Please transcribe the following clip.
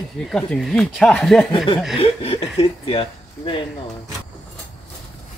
Koj tseem zij tshaj thiab. Txiav no.